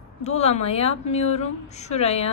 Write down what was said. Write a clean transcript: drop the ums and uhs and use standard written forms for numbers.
Dolama yapmıyorum. Şuraya.